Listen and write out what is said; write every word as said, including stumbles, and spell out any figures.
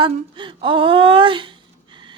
น โอ้ย